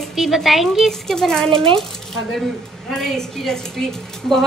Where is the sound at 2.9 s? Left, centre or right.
Centre.